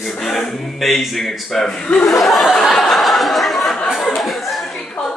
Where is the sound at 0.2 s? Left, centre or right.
Centre.